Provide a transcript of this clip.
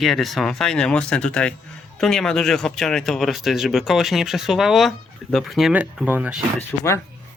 Giery są fajne, mocne tutaj. Tu nie ma dużych obciążeń, to po prostu jest, żeby koło się nie przesuwało. Dopchniemy, bo ona się wysuwa.